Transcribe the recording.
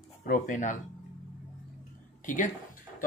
Propanol, ठीक है। तो।